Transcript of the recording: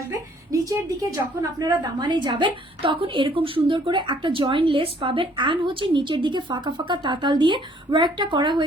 আসবে। নিচের দিকে যখন আপনারা দামানে যাবেন তখন এরকম সুন্দর করে একটা জয়েন্ট লেস পাবেন অ্যান্ড হচ্ছে নিচের দিকে ফাঁকা ফাঁকা তাতাল দিয়ে ওয়ার্কটা করা হয়েছে।